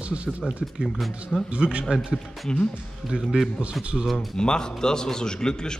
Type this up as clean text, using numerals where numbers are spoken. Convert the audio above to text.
Jetzt einen Tipp geben könntest, ne? Also wirklich einen Tipp für deren Leben, was würdest du sagen? Macht das, was euch glücklich